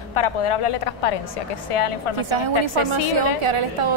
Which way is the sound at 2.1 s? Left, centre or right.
Right.